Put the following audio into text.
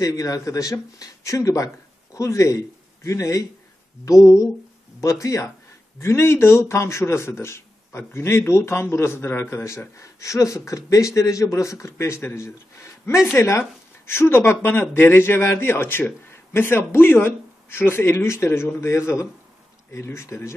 Sevgili arkadaşım? Çünkü bak kuzey, güney, doğu, batı ya. Güneydoğu tam şurasıdır. Bak güneydoğu tam burasıdır arkadaşlar. Şurası 45 derece, burası 45 derecedir. Mesela şurada bak bana derece verdiği açı. Mesela bu yön, şurası 53 derece, onu da yazalım. 53 derece.